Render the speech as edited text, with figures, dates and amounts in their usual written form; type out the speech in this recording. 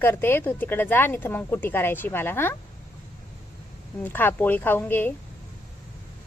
करते, तू तिकडे जा आणि इथं मग कुटी करायची मला. हां, खा, पोळी खाऊन घे.